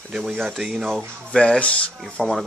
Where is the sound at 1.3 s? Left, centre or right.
Centre.